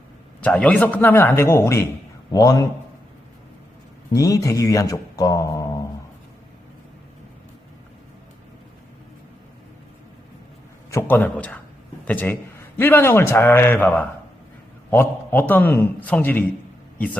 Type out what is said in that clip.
자, 여기서 끝나면 안 되고 우리 원이 되기 위한 조건을 보자. 됐지? 일반형을 잘 봐봐. 어떤 성질이 있어?